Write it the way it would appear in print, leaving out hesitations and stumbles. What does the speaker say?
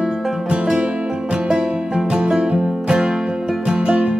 (no speech)